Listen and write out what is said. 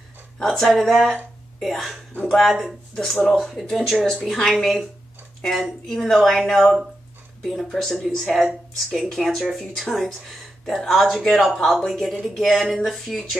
Outside of that, yeah, I'm glad that this little adventure is behind me. And even though I know, being a person who's had skin cancer a few times, that odds are good I'll probably get it again in the future.